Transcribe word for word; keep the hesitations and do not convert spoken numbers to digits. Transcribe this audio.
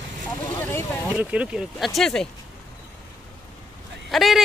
रुकिए रुकिए रुकिए, अच्छे से। अरे अरे।